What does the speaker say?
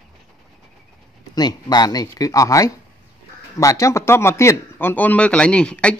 នេះបាទនេះគឺអស់ហើយបាទអញ្ចឹងបន្ទាប់មកទៀតបងប្អូនមើលកន្លែងនេះ។